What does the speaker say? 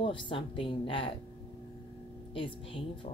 Of something that is painful.